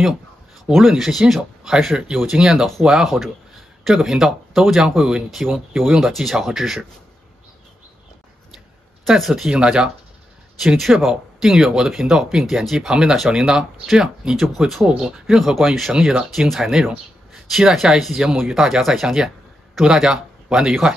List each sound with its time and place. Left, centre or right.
0.7 s speech: centre
9.0 s speech: centre